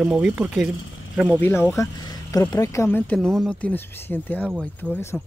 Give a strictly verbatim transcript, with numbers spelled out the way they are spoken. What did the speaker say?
Removí porque removí la hoja, pero prácticamente no, no tiene suficiente agua y todo eso.